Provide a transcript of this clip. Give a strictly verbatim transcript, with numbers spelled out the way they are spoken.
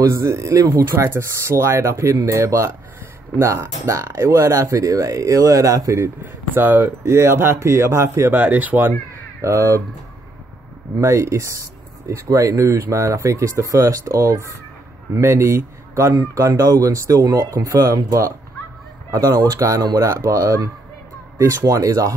Was Liverpool tried to slide up in there, but nah, nah, it weren't happening, mate. It weren't happening. So yeah, I'm happy. I'm happy about this one, um, mate. It's it's great news, man. I think it's the first of many. Gun Gundogan's still not confirmed, but I don't know what's going on with that. But um, this one is a.